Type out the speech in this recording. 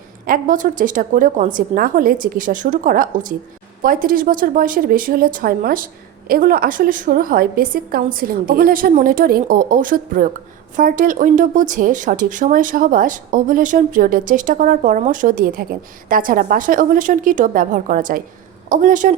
এক বছর চেষ্টা করেও কনসিভ না হলে চিকিৎসা শুরু করা উচিত। 35 বছর বয়সের বেশি হলে 6 মাস। এগুলো আসলে শুরু হয় basic counselling, ovulation monitoring ও ঔষধ প্রয়োগ। ফার্টাইল উইন্ডো বুঝে সঠিক সময়ে সহবাস, ওভুলেশন পিরিয়ডের চেষ্টা করার পরামর্শ দিয়ে থাকেন। তাছাড়া বাসায় ওভুলেশন কিটও ব্যবহার করা যায়। ওভুলেশন।